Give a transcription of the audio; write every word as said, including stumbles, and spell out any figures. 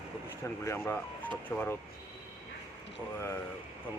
প্রতিষ্ঠানগুলি আমরা স্বচ্ছ ভারত।